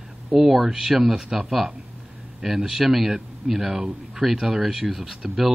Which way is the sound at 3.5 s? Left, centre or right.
Right.